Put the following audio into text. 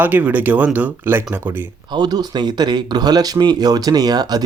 ಹಾಗೆ ವಿಡಿಯೋಗೆ ಒಂದು ಲೈಕ್ನ ಕೊಡಿ. ಹೌದು ಸ್ನೇಹಿತರೆ, ಗೃಹಲಕ್ಷ್ಮಿ ಯೋಜನೆಯ.